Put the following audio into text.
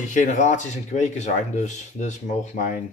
Generaties in kweken zijn. Dus dit is nog mijn.